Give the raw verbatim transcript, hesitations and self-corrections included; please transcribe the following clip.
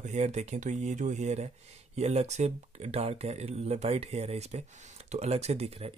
Hair देखें तो ये जो हेयर है ये अलग से डार्क है, वाइट हेयर है इस पर, तो अलग से दिख रहा है।